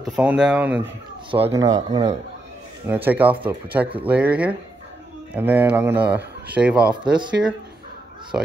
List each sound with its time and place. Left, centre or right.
0.0 s speech: centre
1.3 s speech: centre